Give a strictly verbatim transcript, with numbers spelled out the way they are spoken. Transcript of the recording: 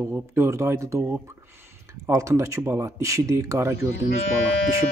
Doğub, dörd aydır doğub. Altındakı bala dişidir, qara gördüyünüz bala dişi.